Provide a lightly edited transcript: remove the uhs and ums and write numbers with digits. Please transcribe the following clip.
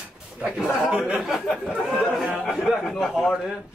Du er ikke noe hard, du. Du er ikke noe hard, du.